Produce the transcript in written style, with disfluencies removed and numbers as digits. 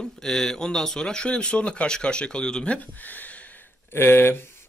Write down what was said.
Ondan sonra şöyle bir sorunla karşı karşıya kalıyordum hep.